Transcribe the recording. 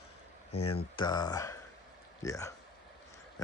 And yeah.